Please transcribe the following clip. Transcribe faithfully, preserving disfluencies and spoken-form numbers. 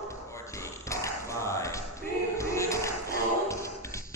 Fourteen, five.